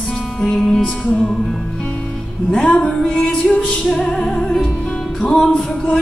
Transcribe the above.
Things go, memories you've shared, gone for good.